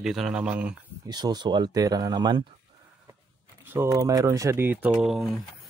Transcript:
Dito na namang Isuzu Altera na naman. So mayroon siya ditong